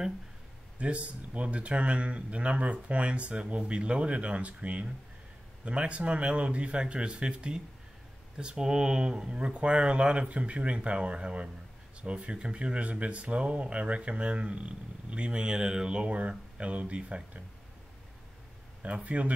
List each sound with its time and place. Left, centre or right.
0.7 s speech: right
18.8 s speech: right